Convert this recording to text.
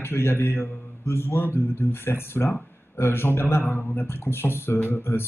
Qu'il y avait besoin de faire cela. Jean-Bernard en a pris conscience.